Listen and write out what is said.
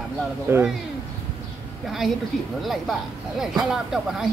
ามเราแล้วก็ เออ โอ้ย จะหาเฮ็ดตัวที่ไล่บ้า ไร้สาระ เจ้าไปหาเ